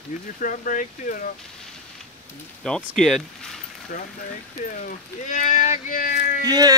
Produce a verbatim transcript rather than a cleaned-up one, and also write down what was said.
Use your front brake too. No. Don't skid. Front brake too. Yeah, Gary! Yeah!